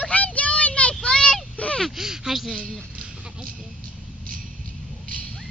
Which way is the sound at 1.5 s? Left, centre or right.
Left.